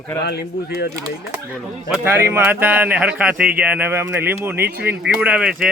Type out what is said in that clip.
લીંબુ છે, હજી લઈ લે. પથારીમાં હતા અને હરખા થઈ ગયા અને હવે અમને લીંબુ નીચવીને પીવડાવે છે.